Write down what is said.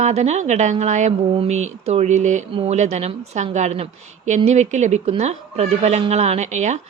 ഉൽപാദന ഘടകങ്ങളായ ഭൂമി, തൊഴിൽ, മൂലധനം, സംഘാടനം എന്നിവയ്ക്ക് ലഭിക്കുന്ന പ്രതിഫലങ്ങളായ.